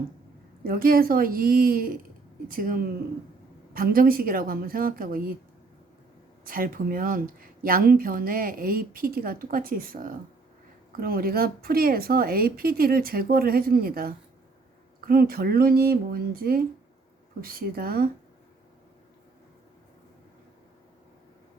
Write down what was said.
여기에서 이 지금 방정식이라고 한번 생각하고 이 잘 보면 양변에 APD가 똑같이 있어요. 그럼 우리가 풀이해서 APD를 제거를 해줍니다. 그럼 결론이 뭔지 봅시다.